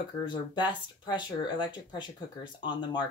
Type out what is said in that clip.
Cookers or best electric pressure cookers on the market.